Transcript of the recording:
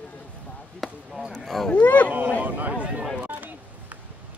Oh.